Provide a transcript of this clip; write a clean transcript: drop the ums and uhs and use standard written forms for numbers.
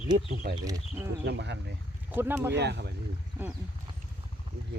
ลึกลงไปเลย ขุดน้ำบ่ทันเลย ขุดน้ำบ่ทัน เหี้ยเข้าไปนี่ เหี